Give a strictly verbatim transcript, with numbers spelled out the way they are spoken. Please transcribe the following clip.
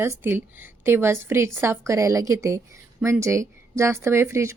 असतील तेव्हाच फ्रीज साफ करायला घेते, म्हणजे जास्त वेळ फ्रीज.